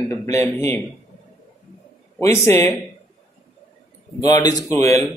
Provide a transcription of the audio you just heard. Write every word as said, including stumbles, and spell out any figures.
Blame him. We say God is cruel.